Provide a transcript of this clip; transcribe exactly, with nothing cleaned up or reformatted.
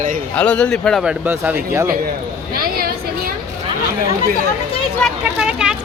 હાલો જલ્દી ફટાફટ, બસ આવી ગઈ, હાલો. અમે તો એ જ વાત કરતા હતા કે.